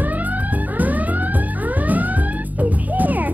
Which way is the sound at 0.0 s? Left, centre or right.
Right.